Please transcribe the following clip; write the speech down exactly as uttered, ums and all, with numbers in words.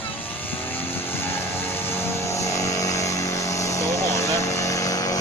โตหอนเลย